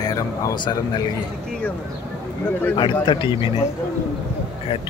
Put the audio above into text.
നേരം അവസരം നൽകി അടുത്ത ടീമിന് കയറ്റും.